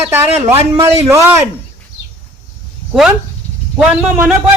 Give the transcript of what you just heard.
તારે લોન મળી, લોન. કોણ કોણમાં મને કોઈ?